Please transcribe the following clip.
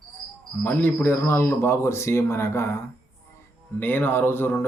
మళ్ళీ ఇప్పుడు 24లో బాబు గారు సీఎం అయినాక నేను ఆ రోజు